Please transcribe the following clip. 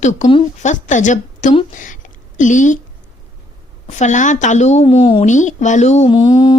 துக்கும் ஃபஸ்தஜப்தும் லீ ஃபலா தலூமூனி வலூமூ.